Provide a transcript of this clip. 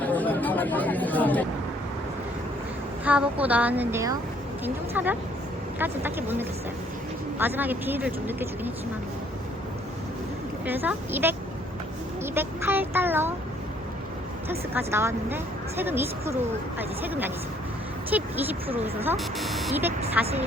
다 먹고 나왔는데요. 인종차별까지는 딱히 못 느꼈어요. 마지막에 bill을 좀 늦게 주긴 했지만. 그래서 200, 208달러 tax까지 나왔는데 세금 20%, 아니지, 세금이 아니지. 팁 20% 줘서 240.